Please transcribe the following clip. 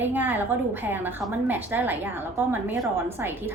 ง่ายแล้วก็ดูแพงนะคะ มัน match ได้หลายอย่าง แล้วก็มันไม่ร้อนใส่ที่